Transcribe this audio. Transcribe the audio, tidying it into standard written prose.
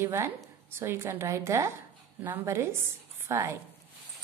Given. So you can write the number is 5.